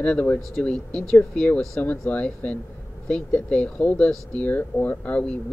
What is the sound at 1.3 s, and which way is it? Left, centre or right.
Speech, left.